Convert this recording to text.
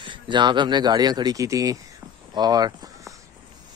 जहाँ पे हमने गाड़ियाँ खड़ी की थी। और।